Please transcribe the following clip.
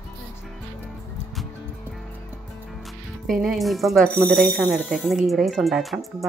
പിന്നെ ഇനിയിപ്പം ബസ്മതി റൈസാണ് എടുത്തേക്കുന്നത്. ഗീ റൈസ് ഉണ്ടാക്കാം. അപ്പോൾ